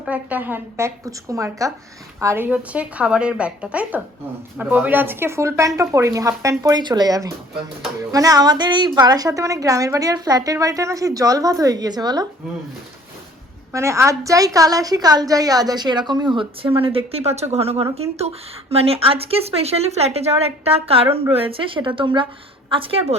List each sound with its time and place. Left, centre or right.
0.0 s a woman's voice: centre
13.7 s a woman's voice: centre